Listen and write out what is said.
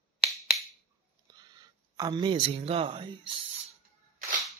Amazing, guys.